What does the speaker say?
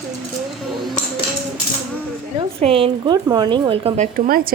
Hello friend, good morning, welcome back to my.